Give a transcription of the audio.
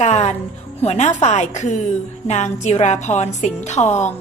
การ หัวหน้าฝ่ายคือ นางจิราพรสิงห์ทอง